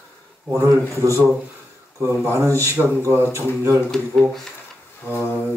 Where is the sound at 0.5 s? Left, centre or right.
Right.